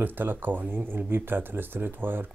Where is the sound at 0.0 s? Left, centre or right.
Right.